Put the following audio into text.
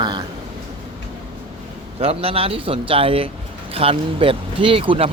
สำหรับนานาที่สนใจคันเบ็ดที่คุณ